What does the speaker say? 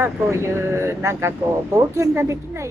こういうなんかこう冒険ができない。